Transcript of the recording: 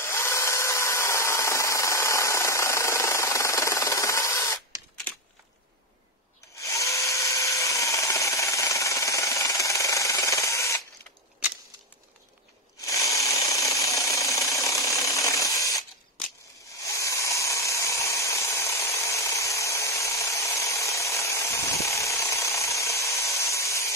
(no speech)